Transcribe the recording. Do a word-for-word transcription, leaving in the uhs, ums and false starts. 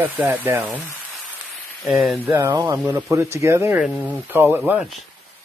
Cut that down, and now I'm gonna put it together and call it lunch.